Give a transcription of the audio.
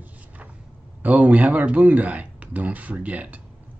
Oh, we have our boom die. Don't forget.